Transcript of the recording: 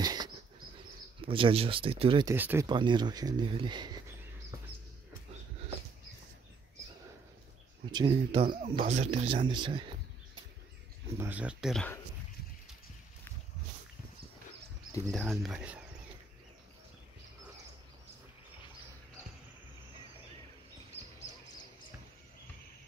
पूजा जस्तै तुरै त्यस्तै पानी राख्यो अलिअलि। म चाहिँ त बजारतिर जानेछ है, बजारतिर तिनवटा भएछ।